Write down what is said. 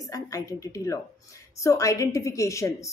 And identity law. So identification.